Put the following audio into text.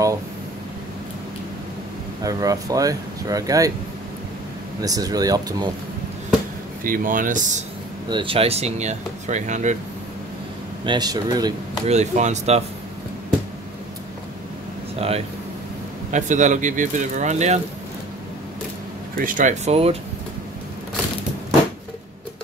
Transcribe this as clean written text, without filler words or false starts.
Over our flow through our gate, and this is really optimal for you miners that are chasing your 300 mesh. Are really, really fine stuff. So hopefully that'll give you a bit of a rundown. Pretty straightforward.